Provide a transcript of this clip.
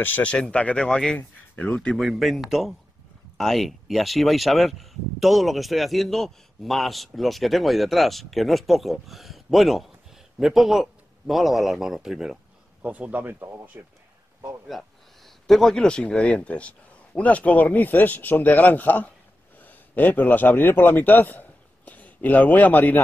60 que tengo aquí, el último invento, ahí. Y así vais a ver todo lo que estoy haciendo, más los que tengo ahí detrás, que no es poco. Bueno, me voy a lavar las manos primero, con fundamento, como siempre. Vamos a mirar. Tengo aquí los ingredientes. Unas codornices, son de granja, pero las abriré por la mitad y las voy a marinar.